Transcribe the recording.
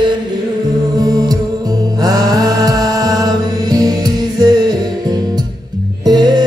Knew how easy.